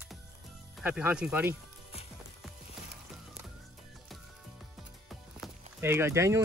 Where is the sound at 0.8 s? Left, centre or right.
Centre.